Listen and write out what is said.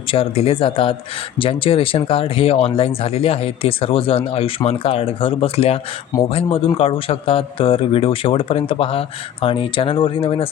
उपचार दिले जातात. ज्यांचे रेशन कार्ड हे ऑनलाईन झालेले आहेत, ते सर्वजण आयुष्मान कार्ड घर बसल्या मोबाईलमधून काढू शकतात. तर व्हिडिओ शेवटपर्यंत पहा आणि चॅनलवरती नवीन.